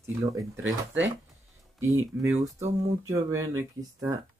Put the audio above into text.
Estilo en 3D. Y me gustó mucho, vean, aquí está.